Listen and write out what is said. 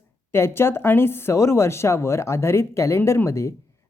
त्याच्यात आणि सौर वर्षावर आधारित कॅलेंडरमध्ये.